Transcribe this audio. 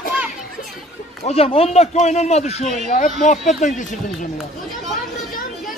Hocam 10 dakika oynanmadı şu oyun ya. Hep muhabbetle geçirdiniz onu ya.